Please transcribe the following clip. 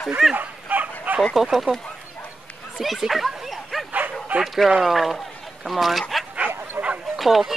3, 2. Call, call, call, call. Siki, siki. Good girl. Come on. Call, call.